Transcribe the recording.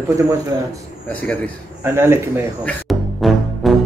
Después te muestro las La cicatriz. Anales que me dejó.